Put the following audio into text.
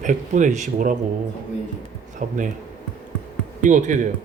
100분의 25라고. 4분의 20. 4분의 1. 이거 어떻게 돼요?